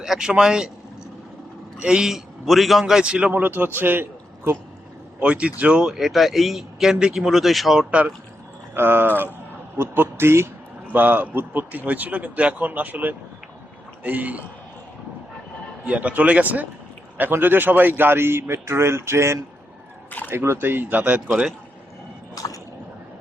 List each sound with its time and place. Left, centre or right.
0.0 s a man's voice: centre
1.8 s a man's voice: centre; by 4.5 s right
5.2 s speech: centre
7.9 s a man's voice: centre
8.7 s a man's voice: right
15.8 s a man's voice: centre; by 19.4 s right
20.1 s a sound: left
20.3 s a man's voice: right
22.4 s a sound: left